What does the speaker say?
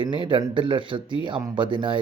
2,50,000.